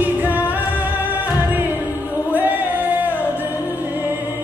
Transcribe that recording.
God in the wilderness.